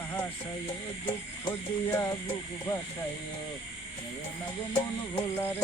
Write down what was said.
হাসাইও, দুঃখ দিয়া বুক ভাসাইও, যাইও না গো মন ভোলার।